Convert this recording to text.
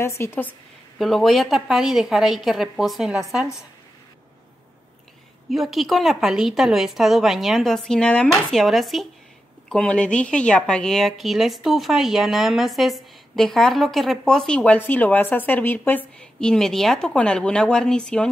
Pedacitos. Yo lo voy a tapar y dejar ahí que repose en la salsa. Yo aquí con la palita lo he estado bañando así nada más y ahora sí, como les dije, ya apagué aquí la estufa y ya nada más es dejarlo que repose. Igual si lo vas a servir pues inmediato con alguna guarnición.